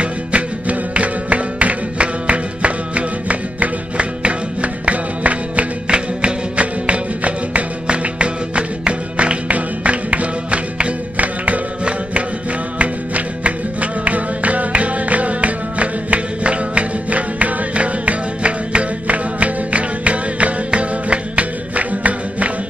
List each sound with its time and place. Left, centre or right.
0.0 s music: right
5.9 s music: right
12.7 s music: right